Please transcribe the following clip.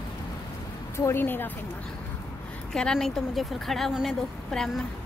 छोड़ ही नहीं रहा फिंगर, कह रहा नहीं तो मुझे फिर खड़ा होने दो प्रेम में।